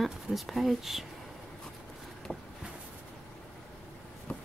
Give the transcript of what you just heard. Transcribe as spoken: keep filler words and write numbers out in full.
That for this page.